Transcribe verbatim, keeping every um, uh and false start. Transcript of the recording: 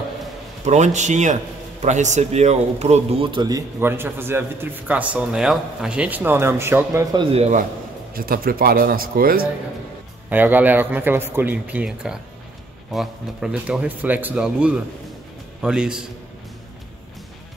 Prontinha para receber o produto ali. Agora a gente vai fazer a vitrificação nela. A gente não, né? O Michel que vai fazer lá. Já tá preparando as coisas. Aí, ó, galera, como é que ela ficou limpinha, cara. Ó, dá pra ver até o reflexo da luz, ó. Olha isso.